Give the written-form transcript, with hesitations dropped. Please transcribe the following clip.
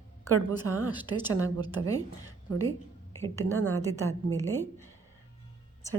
ಕಡುಬು ಸಹ ಅಷ್ಟೇ ಚೆನ್ನಾಗಿ ಬರ್ತವೆ. ನೋಡಿ, ಹಿಟ್ಟನ್ನು ನಾದಿದ್ದಾದಮೇಲೆ. ಸಣ್ಣ.